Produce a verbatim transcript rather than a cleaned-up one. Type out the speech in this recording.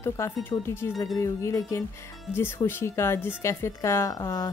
तो काफ़ी छोटी चीज़ लग रही होगी, लेकिन जिस खुशी का, जिस कैफियत का।